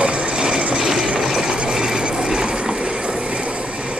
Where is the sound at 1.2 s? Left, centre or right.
Centre.